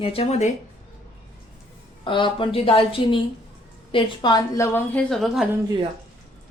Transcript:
याच्यामध्ये आपण जी दालचिनी, तेजपान, लवंग हे सगळं घालून घेऊया.